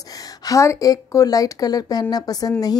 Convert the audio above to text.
हर एक को light colour पहनना पसंद नहीं।